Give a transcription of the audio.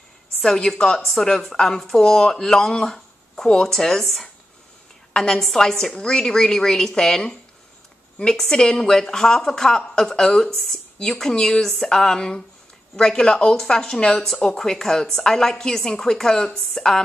So you've got sort of 4 long quarters, and then slice it really, really, really thin. Mix it in with half a cup of oats. You can use regular old-fashioned oats or quick oats. I like using quick oats.